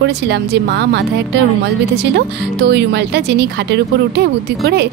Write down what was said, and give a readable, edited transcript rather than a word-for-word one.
করেছিলাম যে মা মাথায় একটা রুমাল বেঁধেছিল, তো ওই রুমালটা জেনি খাটের উপর উঠে বুদ্ধি করে।